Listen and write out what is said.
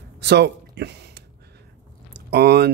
So on